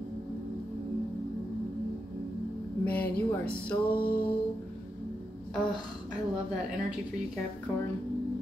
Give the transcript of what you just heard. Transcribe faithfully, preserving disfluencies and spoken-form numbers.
Man, you are so... Oh, I love that energy for you, Capricorn.